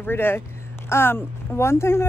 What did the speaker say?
Every day. One thing that